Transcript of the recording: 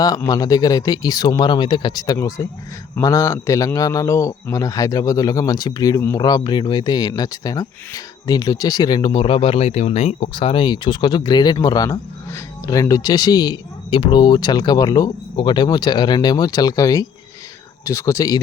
మన దగ్గర అయితే ఈ సోమవారం అయితే ఖచ్చితంగా వస్తాయి. మన తెలంగాణలో మన హైదరాబాద్లో మంచి బ్రీడ్ ముర్రా బ్రీడ్ అయితే నచ్చుతాయినా. దీంట్లో వచ్చేసి రెండు ముర్రా బర్రెలు అయితే ఉన్నాయి. ఒకసారి చూసుకోవచ్చు. గ్రేడెడ్ ముర్రానా. రెండు వచ్చేసి ఇప్పుడు చలక బర్రెలు, ఒకటేమో రెండేమో చలకవి చూసుకోవచ్చు. ఇది.